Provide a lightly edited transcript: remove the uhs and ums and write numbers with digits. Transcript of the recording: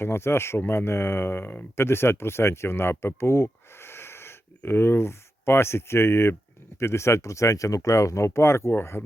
На це, що в мене 50% на ППУ в пасіки і 50% нуклеусного парку.